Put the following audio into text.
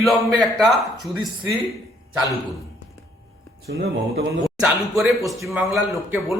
অবিলম্বে একটা চুরিশ্রী চালু করুন। শুনে মমতা বন্দ্যোপাধ্যায় চালু করে পশ্চিমবাংলার লোককে বলুন।